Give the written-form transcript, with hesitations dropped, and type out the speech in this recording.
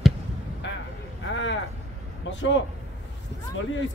Машо, свали я.